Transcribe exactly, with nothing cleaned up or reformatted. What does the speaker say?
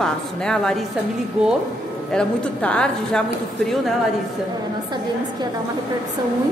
Espaço, né? A Larissa me ligou, era muito tarde, já muito frio, né, Larissa? É, nós sabíamos que ia dar uma repercussão muito